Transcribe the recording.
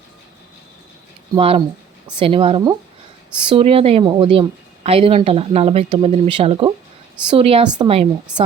వారము శనివారము. సూర్యోదయము ఉదయం 5:49, సూర్యాస్తమయము.